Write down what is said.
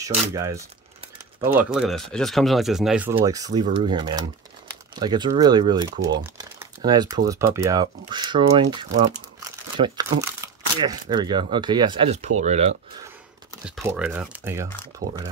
Show you guys. But look at this. It just comes in like this nice little like sleeveroo here, man. Like it's really, really cool. And I just pull this puppy out. Shrink. Well, come here. Yeah, there we go. Okay, yes, I just pull it right out. Just pull it right out. There you go. Pull it right out.